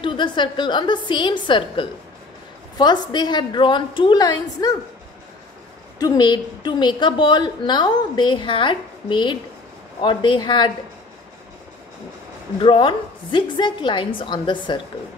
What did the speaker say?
To the circle, on the same circle. First they had drawn two lines, na, to make a ball. Now they had made, or they had drawn zigzag lines on the circle.